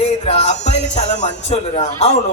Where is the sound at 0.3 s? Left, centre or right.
Left.